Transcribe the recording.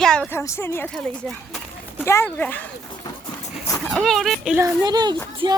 Gel bakalım, seni yakalayacağım. Gel buraya. Ama oraya... Ela nereye gitti ya?